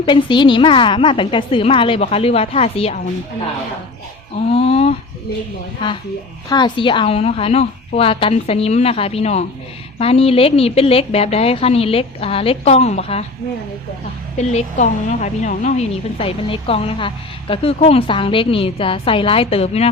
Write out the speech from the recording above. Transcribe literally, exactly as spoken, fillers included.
เป็นสีนี่มามาตั้งแต่ซื้อมาเลยบ่คะหรือว่าทาสีเอานี่ อ๋อ เล็กน้อย ค่ะ ทาสีเอาเนาะค่ะเนาะเพราะว่ากันสนิมนะคะ พี่น้อง มานี่เล็กนี่เป็นเล็กแบบใดคะนี่เล็กอ่าเล็กกล้องบ่คะ แม่ในกล่อง ค่ะเป็นเล็กกองเนาะค่ะพี่น้องเนาะอยู่นี่เพิ่นใส่เป็นเล็กกองนะคะ ก็คือโครงสร้างเล็กนี่จะใส่ลายเติบอยู่นะ